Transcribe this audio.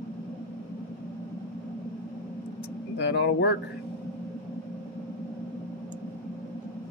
That ought to work.